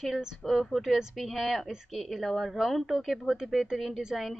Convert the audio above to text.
Heels footwears भी हैं। इसके अलावा राउंड टो के बहुत ही बेहतरीन डिज़ाइन।